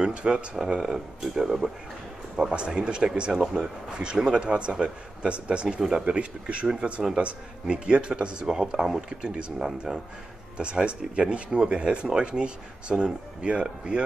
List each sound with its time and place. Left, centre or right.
0.0 s speech: centre
0.6 s speech: centre
5.8 s speech: centre
6.1 s speech: right
10.6 s speech: right